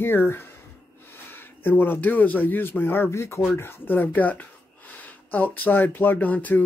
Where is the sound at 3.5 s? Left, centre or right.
Left.